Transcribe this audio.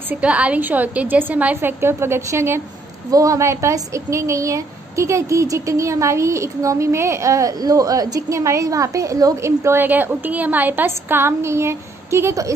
Etcetera are in shortage. जैसे हमारे factor production है वो हमारे पास इतनी नहीं है, ठीक है, कि जितनी हमारी इकोनॉमी में जितने हमारे वहाँ पे लोग एम्प्लॉयड है उतनी हमारे पास काम नहीं है, ठीक है। तो।